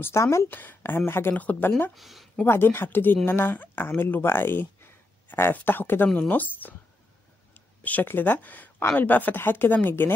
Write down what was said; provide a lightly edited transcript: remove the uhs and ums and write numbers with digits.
مستعمل، اهم حاجة ناخد بالنا. وبعدين هبتدي ان أنا اعمل له بقى إيه، افتحه كده من النص بالشكل ده، واعمل بقى فتحات كده من الجناب.